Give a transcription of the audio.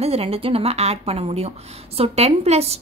இது ரெண்டுத்தையும் நம்ம ஆட் பண்ண முடியும். ஸோ 10 +